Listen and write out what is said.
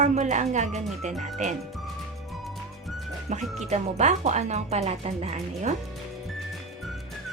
Formula ang gagamitin natin. Makikita mo ba kung ano ang palatandaan na yon?